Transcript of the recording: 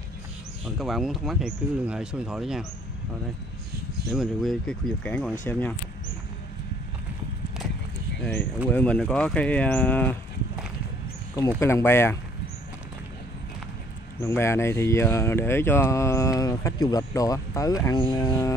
Còn các bạn muốn thắc mắc thì cứ liên hệ số điện thoại đó nha. Rồi đây, để mình review cái khu vực cảng các bạn xem nha. Đây, ở quê mình có một cái làng bè. Làng bè này thì để cho khách du lịch đồ tới ăn.